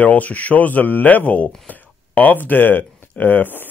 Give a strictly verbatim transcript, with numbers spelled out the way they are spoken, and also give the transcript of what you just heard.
Also shows the level of the uh,